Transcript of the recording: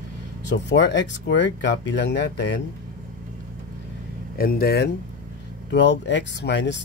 So 4x squared, copy lang natin. And then 12x minus